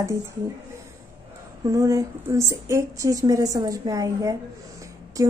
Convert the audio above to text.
दी थी। उन्होंने उनसे एक चीज़ मेरे समझ में आई है कि।